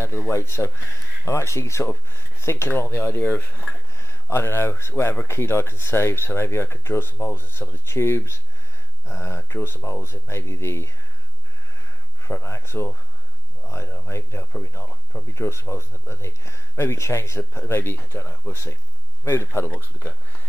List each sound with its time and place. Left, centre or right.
0.3 s speech: left
3.9 s speech: left
12.2 s speech: left
18.5 s speech: left
19.2 s speech: left